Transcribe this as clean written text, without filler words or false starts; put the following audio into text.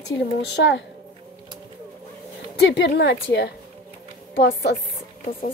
Малыша. Теперь на тебе. Посос.